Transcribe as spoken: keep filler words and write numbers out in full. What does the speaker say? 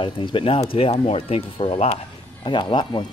Of things. But now today I'm more thankful for a lot. I got a lot more.